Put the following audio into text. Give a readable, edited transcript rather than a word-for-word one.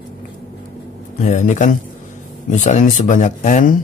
Ya, ini kan misal ini sebanyak N.